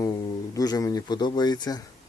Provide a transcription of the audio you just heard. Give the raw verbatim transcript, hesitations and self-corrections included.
Дуже мені подобається.